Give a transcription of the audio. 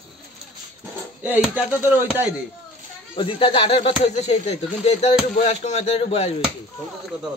এইটা তো তোর ওইটাই রে, ও যেটা যে 18 বছর হয়েছে সেইটাই তো, কিন্তু এটার একটু বয়স কম, এটার একটু বয়স বেশি।